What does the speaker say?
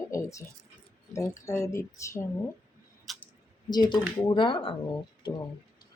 এই যে দেখায় দিচ্ছি আমি, যেহেতু গুঁড়া আমি একটু।